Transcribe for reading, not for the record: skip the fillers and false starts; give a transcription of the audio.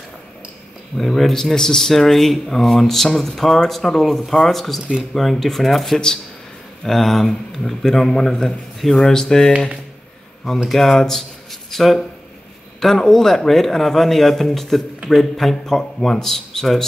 Where red is necessary on some of the pirates, not all of the pirates because they'll be wearing different outfits. A little bit on one of the heroes there, on the guards. So done all that red, and I've only opened the red paint pot once. So